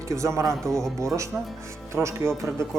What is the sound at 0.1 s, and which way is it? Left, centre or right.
A woman's voice, right.